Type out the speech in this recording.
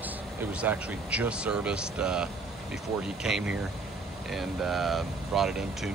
It was actually just serviced before he came here and brought it into